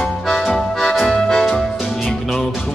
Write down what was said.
Znikną.